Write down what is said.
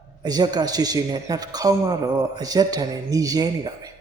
အရက်ကရှည်ရှည်နဲ့နှာခေါင်းကတော့အရက်ထန်နဲ့หနီရဲနေတာပဲ။